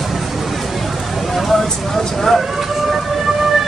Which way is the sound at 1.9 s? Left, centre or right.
Centre.